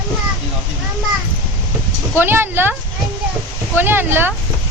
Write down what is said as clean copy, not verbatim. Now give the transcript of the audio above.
कोणी आणलं? कोणी आणलं?